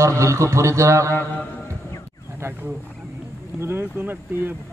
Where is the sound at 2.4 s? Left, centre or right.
Right.